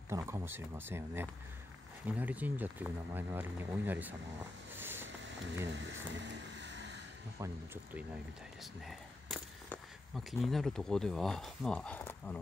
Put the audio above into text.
たのかもしれませんよね。稲荷神社という名前の割にお稲荷様は見えないですね。中にもちょっといないみたいですね。まあ、気になるところでは、まあ、